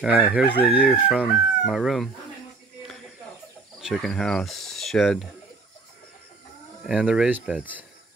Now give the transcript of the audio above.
Alright, here's the view from my room. Chicken house, shed, and the raised beds.